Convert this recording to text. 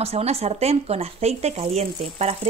A una sartén con aceite caliente para freír.